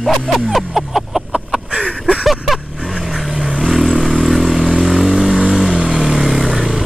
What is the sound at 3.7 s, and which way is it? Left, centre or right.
Vehicle, centre.